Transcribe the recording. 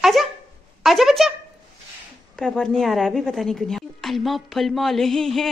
आजा आजा बच्चा, पेपर नहीं आ रहा है अभी, पता नहीं क्यों नहीं। अलमा फलमा ले हैं।